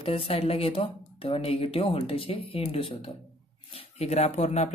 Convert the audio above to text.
साईडला घेतो तेव्हा निगेटिव्ह व्होल्टेज हे इंड्यूस होतं. हे ग्राफवरनं.